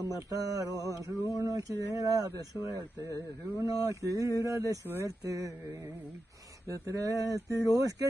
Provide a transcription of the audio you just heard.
Mataron, su noche era de suerte, su noche era de suerte. De tres tiros que